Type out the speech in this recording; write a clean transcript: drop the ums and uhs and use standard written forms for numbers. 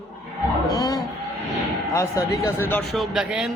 আচ্ছা ঠিক আছে দর্শক দেখেন।